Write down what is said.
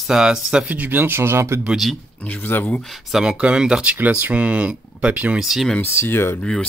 Ça fait du bien de changer un peu de body, je vous avoue. Ça manque quand même d'articulation papillon ici, même si lui aussi.